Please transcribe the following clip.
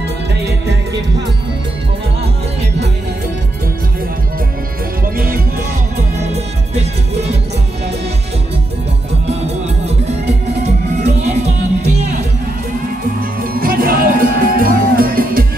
ได้แต่เก็บผักเอาไว้ภายใน กฎหมายว่าบ่มีข้อใดเป็นชู้ทางใจ ดอกนา โลปากเมีย ท่านเรา